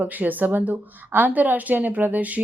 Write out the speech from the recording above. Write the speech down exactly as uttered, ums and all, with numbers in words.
દ્વિપક્ષીય સંબંધો, આંતરરાષ્ટ્રીય અને પ્રાદેશિક.